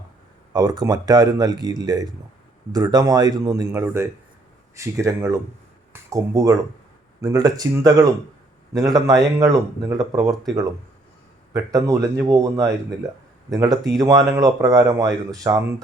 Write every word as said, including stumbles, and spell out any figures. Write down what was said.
അവർക്ക് മറ്റാരും നൽകിയില്ലായിരുന്നു. ദൃഢമായിരുന്നു നിങ്ങളുടെ ശിഖരങ്ങളും കൊമ്പുകളും നിങ്ങളുടെ ചിന്തകളും നിങ്ങളുടെ നയങ്ങളും നിങ്ങളുടെ പ്രവൃത്തികളും. പെട്ടെന്ന് ഉലഞ്ഞു പോകുന്നതായിരുന്നില്ല. നിങ്ങളുടെ തീരുമാനങ്ങളും അപ്രകാരമായിരുന്നു. ശാന്ത.